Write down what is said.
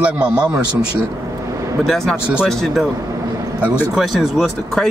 Like my mama or some shit. But that's not the question though. Like, the question is, what's the craziest?